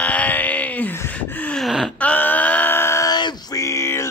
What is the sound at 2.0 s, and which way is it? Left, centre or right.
Wail, left.